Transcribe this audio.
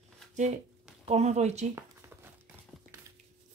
ଯେ କ'ଣ ରହିଛି।